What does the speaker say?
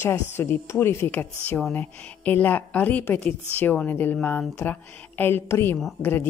Processo di purificazione e la ripetizione del mantra è il primo gradino.